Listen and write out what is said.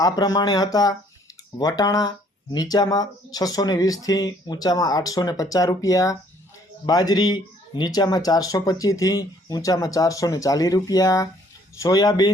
આ પ્રમાણે હતા. વટાણા નીચામાં 620થી ઊંચામાં 850 રૂપિયા. બાજરી નીચામાં 425થી ઊંચામાં 440 રૂપિયા. સોયાબીન.